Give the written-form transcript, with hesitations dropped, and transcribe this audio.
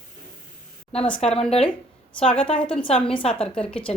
नमस्कार मंडळी, स्वागत आहे तुमचं आम्ही सातारकर किचन.